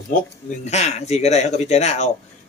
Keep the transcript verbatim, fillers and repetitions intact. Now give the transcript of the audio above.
หกหนึ่งห้าจังซี่ก็ได้เขาก็พิจารณาเอา